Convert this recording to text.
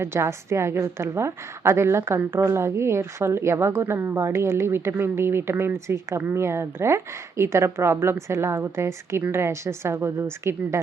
ಜಾಸ್ತಿ ಆಗಿರುತ್ತಲ್ವ, ಅದೆಲ್ಲ ಕಂಟ್ರೋಲ್ ಆಗಿ ಹೇರ್ ಫಾಲ್. ಯಾವಾಗೂ ನಮ್ಮ ಬಾಡಿಯಲ್ಲಿ vitamin D, vitamin C ಕಮ್ಮಿ ಆದರೆ ಈ ಥರ ಪ್ರಾಬ್ಲಮ್ಸ್ ಎಲ್ಲ ಆಗುತ್ತೆ. ಸ್ಕಿನ್ ರ್ಯಾಷಸ್ ಆಗೋದು, ಸ್ಕಿನ್.